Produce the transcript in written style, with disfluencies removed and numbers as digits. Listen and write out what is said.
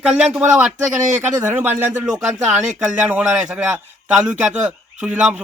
कल्याण तुम्हाला वाटतंय का नाही? एखादं धरण बांधल्यानंतर लोकांचं अनेक कल्याण होणार आहे, सगळ्या तालुक्याचं सुजलाम.